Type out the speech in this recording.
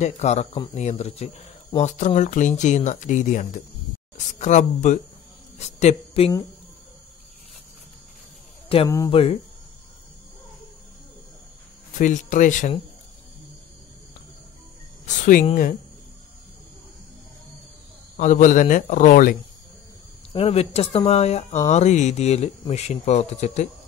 കറക്കം നിയന്ത്രിച്ച് വസ്ത്രങ്ങൾ ക്ലീൻ ചെയ്യുന്ന രീതിയാണിത്. Scrub, stepping, tumble, filtration, swing, അതുപോലെ തന്നെ റോളിംഗ്, അങ്ങനെ വ്യത്യസ്തമായ 6 രീതിയിൽ മെഷീൻ പ്രവർത്തിച്ചിട്ട്.